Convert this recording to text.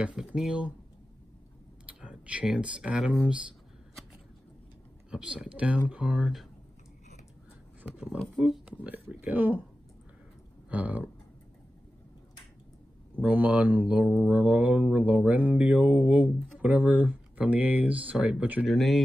Jeff McNeil, Chance Adams, upside down card. Flip them up. Whoop, there we go. Roman Lorendio, whatever, from the A's. Sorry, I butchered your name.